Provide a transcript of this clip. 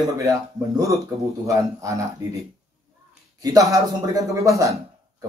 Berbeda menurut kebutuhan anak didik. Kita harus memberikan kebebasan.